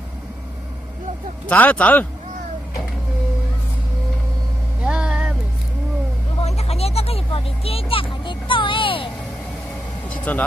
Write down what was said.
Txawv txawv. Tsis txog nrad.